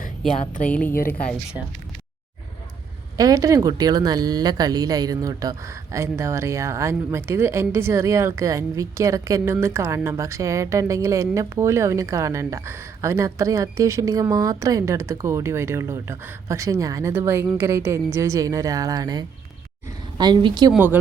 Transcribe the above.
യാത്രയിൽ ഈ ഒരു കാഴ്ച. ഏട്ടനും കുട്ടികളും നല്ല കളിയിലായിരുന്നു കേട്ടോ. എന്താ പറയുക, മറ്റേത് എന്റെ ചെറിയ ആൾക്ക് അൻവിക്ക് ഇടയ്ക്ക് എന്നെ ഒന്ന് കാണണം. പക്ഷേ ഏട്ടൻ ഉണ്ടെങ്കിൽ എന്നെപ്പോലും അവന് കാണണ്ട. അവന് അത്രയും അത്യാവശ്യം ഉണ്ടെങ്കിൽ മാത്രമേ എന്റെ അടുത്തേക്ക് ഓടി വരുള്ളൂ കേട്ടോ. പക്ഷേ ഞാനത് ഭയങ്കരമായിട്ട് എൻജോയ് ചെയ്യുന്ന ഒരാളാണ്. അൻവിക്ക് മുകൾ.